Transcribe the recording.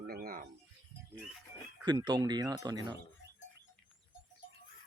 ยังงาม ขึ้นตรงดีเนาะต้นนี้เนาะ